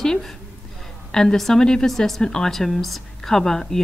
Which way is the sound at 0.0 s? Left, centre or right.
Centre.